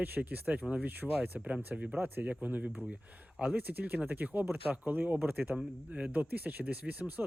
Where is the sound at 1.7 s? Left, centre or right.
Right.